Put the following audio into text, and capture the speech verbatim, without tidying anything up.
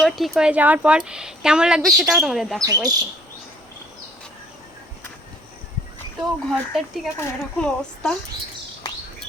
ঠিক হয়ে যাওয়ার পর কেমন লাগবে সেটাও তোমাদের দেখাবো, এসো। তো ঘরটার ঠিক এখন এরকম অবস্থা।